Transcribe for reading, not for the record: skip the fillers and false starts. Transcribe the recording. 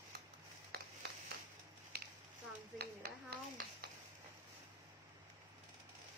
Còn gì nữa không?